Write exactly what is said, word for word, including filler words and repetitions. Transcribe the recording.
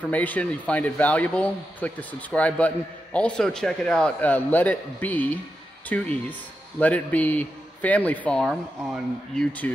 Information, you find it valuable, click the subscribe button. Also check it out, uh, Let It Bee, two E's, Let It Bee Family Farm on YouTube.